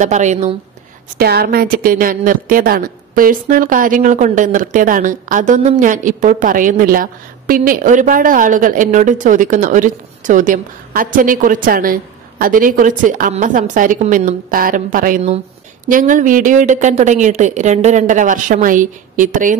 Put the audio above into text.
പറയുന്നു. Star magic ഞാൻ നിർത്തിയതാണ്, പേഴ്സണൽ കാര്യങ്ങൾ കൊണ്ട് നിർത്തിയതാണ്. അതൊന്നും ഞാൻ ഇപ്പോൾ പറയുന്നില്ല. പിന്നെ ഒരുപാട് ആളുകൾ എന്നോട് ചോദിക്കുന്ന ഒരു ചോദ്യം അച്ഛനെ കുറിച്ചാണ്. അതിനെക്കുറിച്ച് അമ്മ സംസാരിക്കുമെന്നും താരം പറയുന്നു. ഞങ്ങൾ വീഡിയോ എടുക്കാൻ തുടങ്ങിയിട്ട് 2-2.5 വർഷമായി. ഇത്രയും